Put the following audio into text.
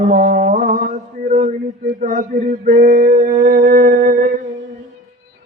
மாத்திரம் விழித்து காத்திருப்பேன்.